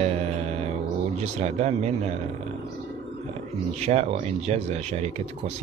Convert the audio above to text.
والجسر هذا من إنشاء وإنجاز شركة كوسي.